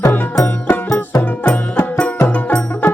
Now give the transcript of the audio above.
দুই কুলে সুলতান।